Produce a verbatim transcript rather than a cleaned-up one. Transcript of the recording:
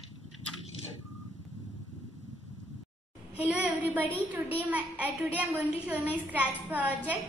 Hello everybody, today my, uh, today I'm going to show you my Scratch project.